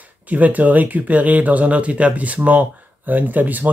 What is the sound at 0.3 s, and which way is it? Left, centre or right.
Speech, right.